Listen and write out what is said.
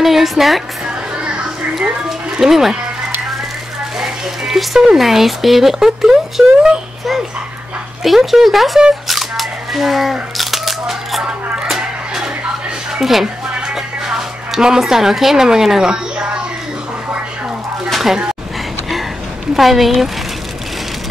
Of your snacks? Give me one. You're so nice, baby. Oh, thank you. Thank you. Gracias. Yeah. Okay. I'm almost done, okay? And then we're gonna go. Okay. Bye, babe.